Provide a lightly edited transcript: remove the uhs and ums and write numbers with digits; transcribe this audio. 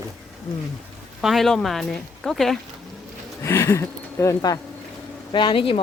พอให้ร่มมาเนี่ยก็โอเค เดินไป เวลานี้กี่โมง